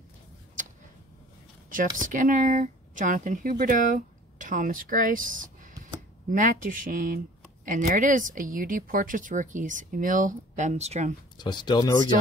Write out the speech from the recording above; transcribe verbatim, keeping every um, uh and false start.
Jeff Skinner, Jonathan Huberdeau, Thomas Greiss, Matt Duchene, and there it is, a U D Portraits Rookies, Emil Bemstrom. So still no Still